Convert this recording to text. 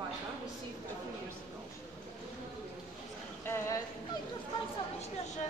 Received a few years ago. No i proszę Państwa, myślę, że